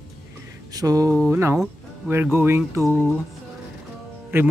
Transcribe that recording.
So now we're going to remove.